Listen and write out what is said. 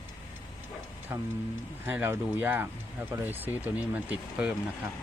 ทำให้เราดูยากแล้วก็เลยซื้อตัวนี้มาติดเพิ่มนะครับ